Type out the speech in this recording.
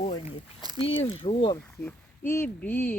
І жовті, і білі.